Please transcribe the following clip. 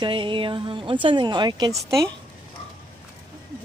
Kay iyang unsa ning orchids te?